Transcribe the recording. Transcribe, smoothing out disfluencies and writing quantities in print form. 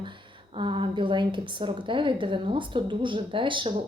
Біленький 49,90, дуже дешево.